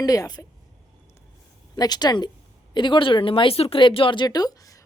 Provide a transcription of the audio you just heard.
250. Next అండి, ఇది కూడా చూడండి, మైసూర్ క్రేప్ జార్జెట్.